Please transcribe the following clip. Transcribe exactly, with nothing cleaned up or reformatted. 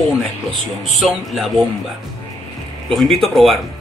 Una explosión, son la bomba. Los invito a probarlo.